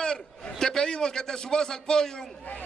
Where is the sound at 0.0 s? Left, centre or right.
Centre.